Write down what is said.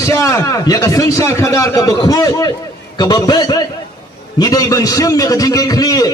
Ya ka sensar kadar ka bekhut ka bebet ngidai ban sim ya ka jingke khli.